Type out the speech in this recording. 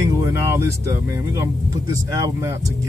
And all this stuff, man. We're gonna put this album out together.